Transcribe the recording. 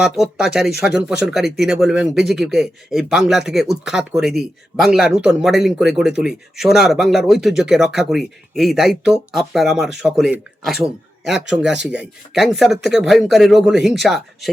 অত্যাচারী স্বজন পোষণকারী তৃণমূল এবং বিজেপিকে এই বাংলা থেকে উৎখাত করে দিই, বাংলা নূতন মডেলিং করে গড়ে তুলি, সোনার বাংলার ঐতিহ্যকে রক্ষা করি। এই দায়িত্ব আপনার আমার সকলের। আসুন একসঙ্গে আসি যাই। ক্যান্সারের থেকে ভয়ঙ্করী রোগ হলো হিংসা। সেই।